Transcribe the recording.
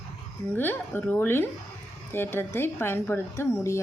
இங்கு ரோலின் தேற்றத்தை பயன்படுத்த முடியாது.